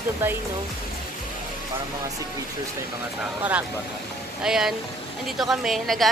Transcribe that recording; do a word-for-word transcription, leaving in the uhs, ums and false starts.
Dubai, no? Parang mga sea creatures na yung mga tao Correct. Sa baha. Ayan, andito kami, nag.